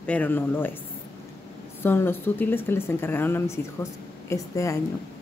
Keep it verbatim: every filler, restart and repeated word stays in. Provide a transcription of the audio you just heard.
Pero no lo es. Son los útiles que les encargaron a mis hijos este año.